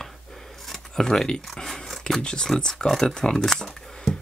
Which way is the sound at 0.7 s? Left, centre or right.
Centre.